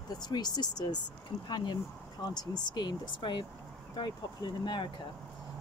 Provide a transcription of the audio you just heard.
The Three Sisters companion planting scheme that's very, very popular in America.